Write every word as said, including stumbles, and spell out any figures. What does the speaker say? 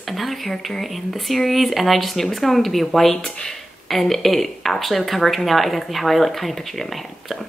Another character in the series, and I just knew it was going to be white, and it actually, the cover turned out exactly how I like kind of pictured it in my head. So.